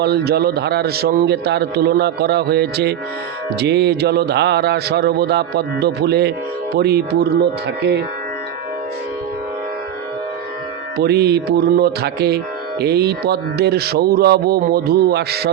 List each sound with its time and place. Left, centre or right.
0.0 s a man's voice: right
6.7 s music: right
7.8 s a man's voice: right
10.9 s a man's voice: right
12.8 s music: right